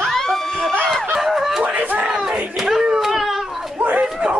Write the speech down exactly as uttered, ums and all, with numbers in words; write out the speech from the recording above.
What is happening to you? What is going